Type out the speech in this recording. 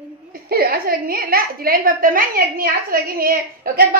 10 جنيه؟ لا دي العلبة ب 8 جنيه، 10 جنيه إيه؟ لو كانت.